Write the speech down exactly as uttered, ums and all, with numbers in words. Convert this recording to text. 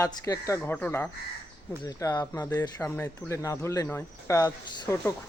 আজকে একটা ঘটনা যেটা আপনাদের সামনে তুলে না ধরলে নয়। একটা ছোট।